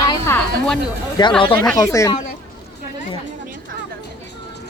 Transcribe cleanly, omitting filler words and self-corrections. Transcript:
ได้ค่ะม้วนอยู่ เดี๋ยวเราต้องให้เขาเซ็น